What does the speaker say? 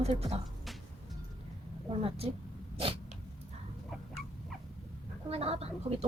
슬프다. 얼마지? 콩아 나와봐. 거기 또.